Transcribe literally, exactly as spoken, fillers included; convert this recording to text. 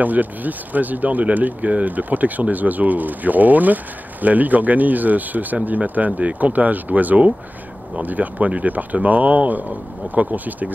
Vous êtes vice-président de la Ligue de protection des oiseaux du Rhône. La Ligue organise ce samedi matin des comptages d'oiseaux dans divers points du département. En quoi consiste